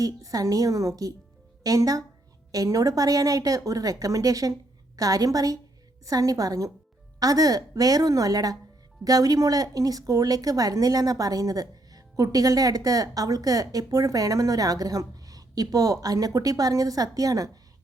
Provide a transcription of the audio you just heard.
സണ്ണിയെ ഒന്ന് നോക്കി. എന്താ എന്നോട് പറയാനായിട്ട് ഒരു റെക്കമെൻഡേഷൻ? കാര്യം പറ, സണ്ണി പറഞ്ഞു. അത് വേറൊന്നും അല്ലടാ, ഗൗരിമോള് ഇനി സ്കൂളിലേക്ക് വരുന്നില്ലെന്നാ പറയുന്നത്. കുട്ടികളുടെ അടുത്ത് അവൾക്ക് എപ്പോഴും വേണമെന്നൊരാഗ്രഹം. ഇപ്പോൾ അന്നക്കുട്ടി പറഞ്ഞത് സത്യമാണ്.